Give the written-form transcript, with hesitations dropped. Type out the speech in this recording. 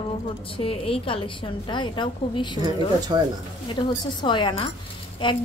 হচ্ছে এই কালেকশনটা, এটাও খুবই সুন্দর। এটা 6 আনা। এটা হচ্ছে 6 আনা।